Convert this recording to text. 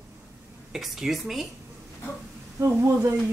Excuse me? What are